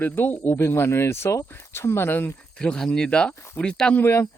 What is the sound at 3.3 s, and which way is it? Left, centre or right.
Speech, left.